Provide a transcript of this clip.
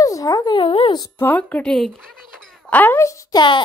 Sparkling. I wish that.